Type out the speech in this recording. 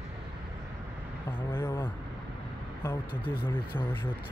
A ovo je ova auto dizalica, ova žuta.